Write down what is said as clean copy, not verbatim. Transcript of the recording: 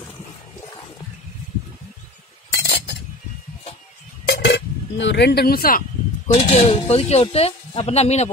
இந்த ஒரு 2 நிமிஷம் கொதிக்க விட்டு அப்புறம் தான் மீனை.